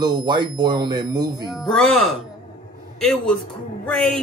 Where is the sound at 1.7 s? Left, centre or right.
Centre.